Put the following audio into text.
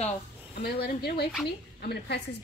So I'm going to let him get away from me. I'm going to press his